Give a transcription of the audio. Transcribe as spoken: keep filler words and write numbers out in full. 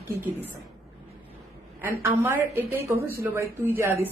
কি কি দিছ। এন্ড আমার এটাই কথা ছিল, ভাই, তুই যা দিস.